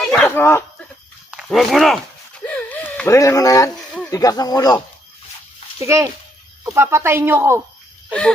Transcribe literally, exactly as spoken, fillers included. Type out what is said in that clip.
Tigas mo! Huwag mo na! Barilin mo na yan! Tigas ng ulo! Sige, kung papatayin niyo ko.